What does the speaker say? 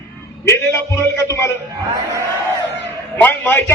मेलेला पुरेल का तुम्हाला? मायच्या.